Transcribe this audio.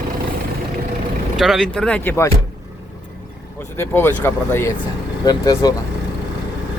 Вчора в інтернеті бачив. Ось сюди полочка продається в МТ-зона.